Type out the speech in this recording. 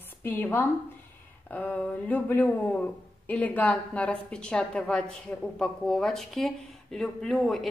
С пивом. Люблю элегантно распечатывать упаковочки. Люблю.